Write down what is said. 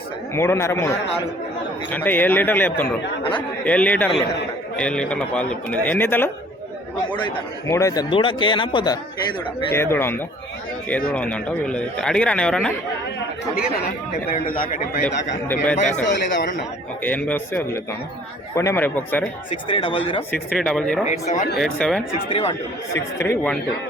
3.5, 3. అంటే 7 లీటర్లు చెప్తుండ్రు. 7 లీటర్లు, 7 లీటర్ల పాలు చెప్తుంది. ఎన్ని ఈతలు? ఇప్పుడు మూడు అవుతాను. మూడు అయితే. దూడ కేనా పోతా? కే దూడ. కే దూడ ఉందా? కే దూడ ఉందంట వీళ్ళు. అడిగిరానా ఎవరన్నా? అడిగానా, 72 దాకా, 75 దాకా. 75 దాకా. లేదా అన్నా. ఓకే, 80 వస్తే వదిలేద్దాము. ఫోన్ నెంబర్ చెప్పు ఒకసారి. 6300. 6300. 87. 87. 6312. 6312.